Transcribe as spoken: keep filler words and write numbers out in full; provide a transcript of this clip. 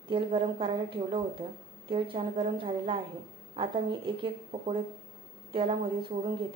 तेल गरम करायला ठेवलं होतं. तेल छान गरम झालेलं आहे. आता मी एक एक पकोडे तेलामध्ये सोडून घेते.